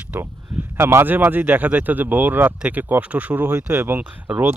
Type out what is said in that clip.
তো হ্যাঁ, মাঝে মাঝেই দেখা যাইত যে ভোর রাত থেকে কষ্ট শুরু হইতো এবং রোদ।